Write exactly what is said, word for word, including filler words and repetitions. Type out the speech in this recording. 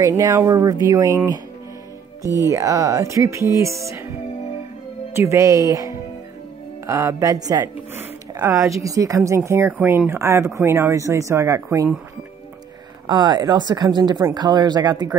Right now we're reviewing the uh, three-piece duvet uh, bed set. Uh, as you can see, it comes in king or queen. I have a queen, obviously, so I got queen. Uh, it also comes in different colors. I got the gray.